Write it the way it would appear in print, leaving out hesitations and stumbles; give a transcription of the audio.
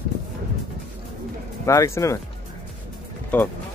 Narigisi nima? Xo'p.